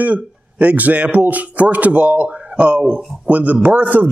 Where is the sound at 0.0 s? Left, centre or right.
Right.